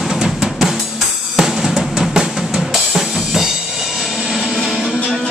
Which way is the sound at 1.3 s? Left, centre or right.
Centre.